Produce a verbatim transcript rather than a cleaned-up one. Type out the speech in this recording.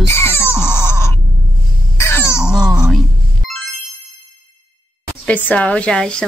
Mãe. Pessoal, já estamos.